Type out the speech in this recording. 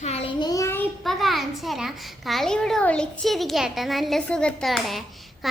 കളിനെ ഞാൻ ഇപ്പൊ കാണിച്ചു തരാം. കളി ഇവിടെ ഒളിച്ചിരിക്കട്ടെ നല്ല സുഖത്തോടെ.